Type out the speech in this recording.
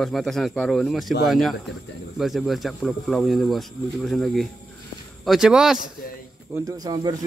Batasan separuh ini masih banyak bercak-bercak pulau-pulaunya tuh bos. Belum bersihin lagi. Oke bos. Untuk sama bersih.